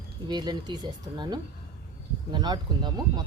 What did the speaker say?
ఈ వేర్లన్నీ తీసేస్తున్నాను. ఇంకా నాటుకుందాము.